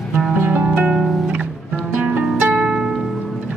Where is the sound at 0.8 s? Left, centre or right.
Centre.